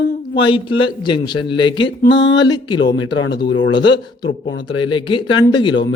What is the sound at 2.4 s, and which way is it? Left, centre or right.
Speech, centre.